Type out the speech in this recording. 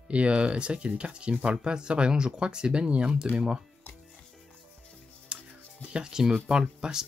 Et c'est vrai qu'il y a des cartes qui me parlent pas. Ça, par exemple, je crois que c'est banni, hein, de mémoire. Des cartes qui me parlent pas.